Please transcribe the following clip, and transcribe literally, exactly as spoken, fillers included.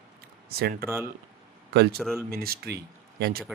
Central cultural ministry यांच्याकडे.